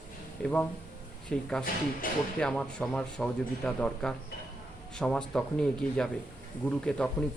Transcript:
এবং সেই কাজটি করতে আমার সমাজ সহযোগিতা দরকার। সমাজ তখনই এগিয়ে যাবে, গুরুকে তখনই।